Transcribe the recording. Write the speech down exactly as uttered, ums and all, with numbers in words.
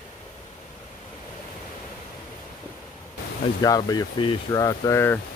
There's gotta be a fish right there.